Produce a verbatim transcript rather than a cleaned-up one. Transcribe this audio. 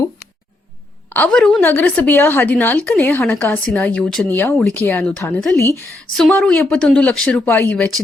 ಅವರು ನಗರಸಭೆಯ ಹದಿನಾಲ್ಕನೇ ಹಣಕಾಸಿನ ಯೋಜನೆಯ ಉಳಿಕೆಯ ಅನುದಾನದಲ್ಲಿ ಸುಮಾರು ಎಪ್ಪತ್ತೊಂದು ಲಕ್ಷ ರೂಪಾಯಿ ವೆಚ್ಚ.